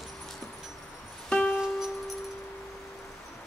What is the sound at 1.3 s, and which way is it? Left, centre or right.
Music, centre.